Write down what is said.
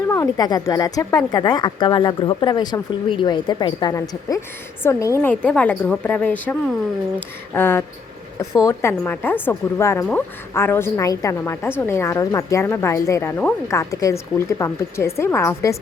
మౌనిత గద్వాల. చెప్పాను కదా అక్క వాళ్ళ గృహప్రవేశం ఫుల్ వీడియో అయితే పెడతానని చెప్పి. సో నేనైతే వాళ్ళ గృహప్రవేశం 4th అనమాట. సో గురువారము ఆ రోజు నైట్ అనమాట. సో నేను ఆ రోజు మధ్యాహ్నమే బయలుదేరాను. కార్తికేయన్ స్కూల్కి పంపించేసి హాఫ్ డే.